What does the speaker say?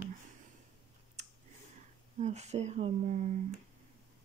À faire mon.